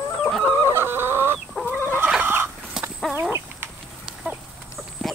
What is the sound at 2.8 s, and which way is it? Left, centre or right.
Chicken, centre.